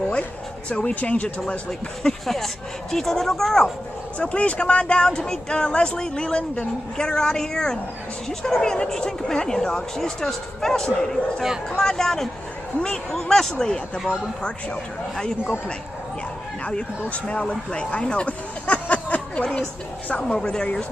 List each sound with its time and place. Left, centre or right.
0.7 s speech: left
1.7 s speech: centre
4.2 s speech: left
17.1 s speech: left